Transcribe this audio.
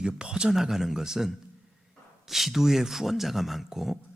이게 퍼져나가는 것은 기도의 후원자가 많고.